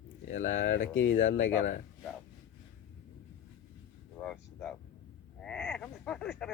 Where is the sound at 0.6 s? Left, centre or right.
Left.